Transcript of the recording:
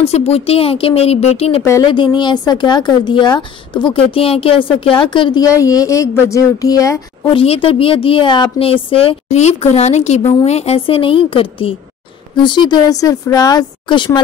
उनसे पूछती हैं कि मेरी बेटी ने पहले दिन ही ऐसा क्या कर दिया, तो वो कहती हैं कि ऐसा क्या कर दिया, ये 1 बजे उठी है और ये तरबियत दी है आपने इससे, शरीफ घराने की बहुएं ऐसे नहीं करती। दूसरी तरफ सरफराज कशमाला।